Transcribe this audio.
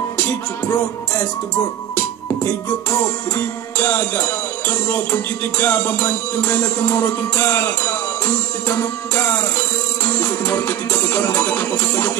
Get your broke ass to work. Keyo obrigada. Toro bugiti gaba mantemele tomoro tuntara. Tuntama kara. Iso tomoro te tijako korne katin koso.